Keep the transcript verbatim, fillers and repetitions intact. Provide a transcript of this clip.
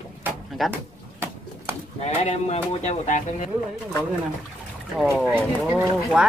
Thằng Cánh. Này em mua chai bồ tạt em thấy con bự này nè. Ồ, quá.